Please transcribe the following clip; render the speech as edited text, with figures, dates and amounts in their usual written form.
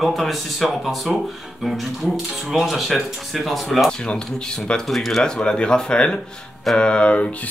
Grand investisseur en pinceau, donc du coup souvent j'achète ces pinceaux là, si j'en trouve qui sont pas trop dégueulasses, voilà, des Raphaël qui